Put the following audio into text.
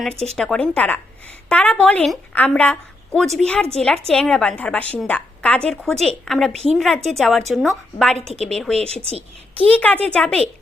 চেষ্টা করেন তারা। তারা বলেন, আমরা কোচবিহার জেলার চ্যাংড়াবান্ধার বাসিন্দা। কাজের খোঁজে আমরা ভিন রাজ্যে যাওয়ার জন্য বাড়ি থেকে বের হয়ে এসেছি। কী কাজে যাবে?